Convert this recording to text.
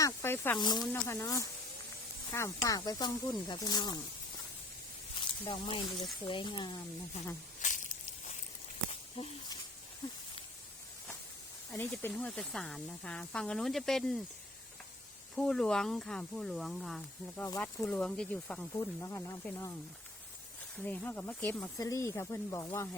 ไปฝั่งนู้นเนาะค่ะเนาะ ข้ามฝากไปฝั่งพุ่นค่ะพี่น้อง ดอกไม้นี่ก็สวยงามนะคะ อันนี้จะเป็นห้วยประสานนะคะ ฝั่งนู้นจะเป็น ผู้หลวงค่ะ ผู้หลวงค่ะ แล้วก็วัดผู้หลวงจะอยู่ฝั่งพุ่นเนาะค่ะเนาะพี่น้อง นี่เขากับมาเก็บมักซลี่ค่ะ เพื่อนบอกว่าให้